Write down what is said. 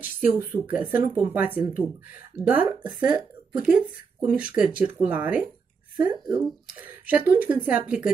Se usucă, să nu pompați în tub, doar să puteți cu mișcări circulare să îl... Și atunci când se aplică